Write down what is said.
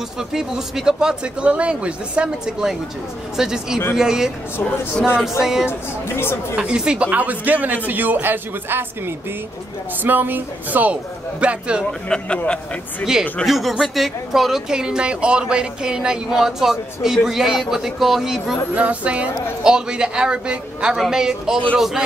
For people who speak a particular language, the Semitic languages, such as Hebraic. So what is you know what I'm saying? Give me some few. You see, but I was giving it to you as you was asking me, B. Smell me? So, back to New York, yeah, Ugaritic, Proto-Canaanite, all the way to Canaanite. You want to talk Hebraic, what they call Hebrew, you know what I'm saying? All the way to Arabic, Aramaic, all of those languages.